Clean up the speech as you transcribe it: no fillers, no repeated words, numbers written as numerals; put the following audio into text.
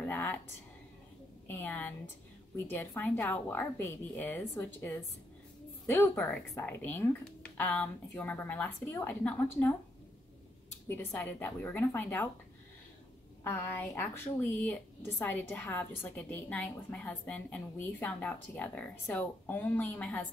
That, and we did find out what our baby is, which is super exciting. If you remember my last video, I did not want to know. We decided that we were going to find out. I actually decided to have just like a date night with my husband, and we found out together. So only my husband.